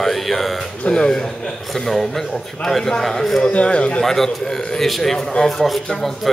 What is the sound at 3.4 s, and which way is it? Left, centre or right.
Speech, left.